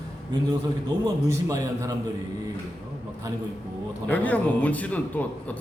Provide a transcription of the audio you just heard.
예를 들어서 이렇게 너무 문신 많이 한 사람들이 막 다니고 있고 더 여기야 뭐 나아가서 문신은 또.